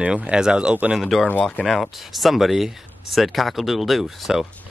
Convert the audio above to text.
As I was opening the door and walking out, somebody said cock-a-doodle-doo. So